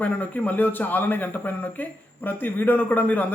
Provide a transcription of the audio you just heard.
పైన నొక్కి మళ్ళీ వచ్చే ఆల్ అనే గంట పైన నొక్కి ప్రతి వీడియోను కూడా మీరు.